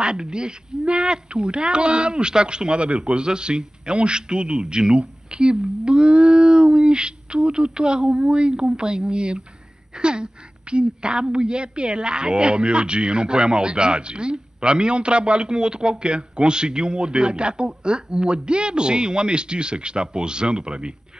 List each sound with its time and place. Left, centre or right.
0.0 s a woman's voice: right